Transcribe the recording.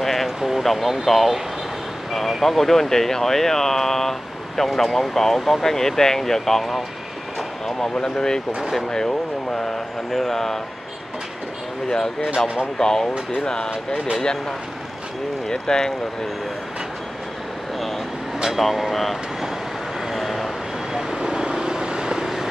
An khu Đồng Ông Cộ. Có cô chú anh chị hỏi trong Đồng Ông Cộ có cái nghĩa trang giờ còn không? Mà Bên TV cũng tìm hiểu nhưng mà hình như là bây giờ cái Đồng Ông Cộ chỉ là cái địa danh thôi, như nghĩa trang rồi thì hoàn toàn.